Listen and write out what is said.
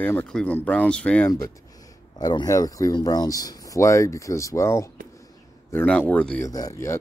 I am a Cleveland Browns fan, but I don't have a Cleveland Browns flag because, well, they're not worthy of that yet.